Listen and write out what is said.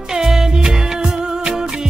And you.